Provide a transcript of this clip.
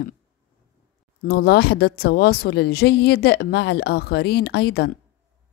نلاحظ التواصل الجيد مع الآخرين أيضا.